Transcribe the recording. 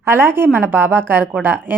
అలాగే మన బాబా గారు కూడా.